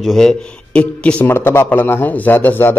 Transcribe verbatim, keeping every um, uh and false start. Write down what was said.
जो है इक्कीस मरतबा पढ़ना है, ज़्यादा से ज़्यादा।